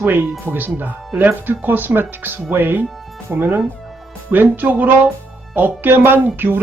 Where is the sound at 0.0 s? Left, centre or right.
Right.